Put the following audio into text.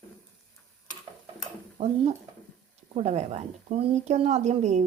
ഒന്ന് കൂടെ വേവാനുണ്ട്. കുഞ്ഞിക്കൊന്നും അധികം.